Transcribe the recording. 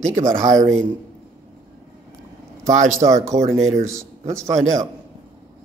Think about hiring five-star coordinators. Let's find out.